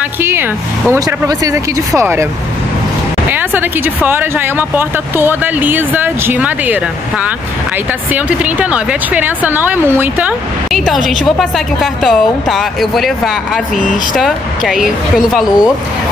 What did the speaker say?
Aqui, vou mostrar pra vocês aqui de fora. Essa daqui de fora já é uma porta toda lisa de madeira, tá? Aí tá 139. A diferença não é muita. Então, gente, eu vou passar aqui o cartão, tá? Eu vou levar à vista, que aí pelo valor.